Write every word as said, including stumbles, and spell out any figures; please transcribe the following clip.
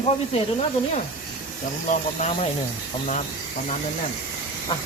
ข้อพิเศษด้วยนะตัวเนี้ยเดี๋ยวผมลองปั๊มน้ำให้เนี่ยปั๊มน้ำปั๊มน้ำแน่นๆอ่ะ